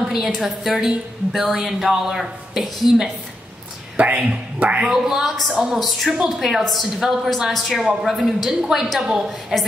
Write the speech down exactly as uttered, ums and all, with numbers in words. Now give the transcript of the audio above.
Company into a thirty billion dollar behemoth. Bang, bang. Roblox almost tripled payouts to developers last year while revenue didn't quite double as the